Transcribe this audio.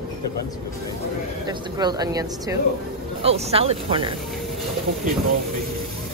There's the grilled onions too. Oh, salad corner.